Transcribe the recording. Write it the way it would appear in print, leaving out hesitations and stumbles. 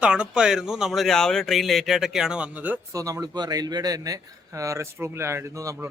തണുപ്പായിരുന്നു. നമ്മൾ രാവിലെ train late ആയിട്ടൊക്കെയാണ് വന്നത്. സോ നമ്മളിപ്പോൾ റെയിൽവേയുടെ തന്നെ റെസ്റ്റ് റൂമിലായിരുന്നു നമ്മൾ.